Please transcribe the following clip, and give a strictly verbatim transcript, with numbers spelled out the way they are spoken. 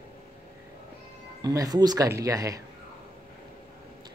महफूज कर लिया है।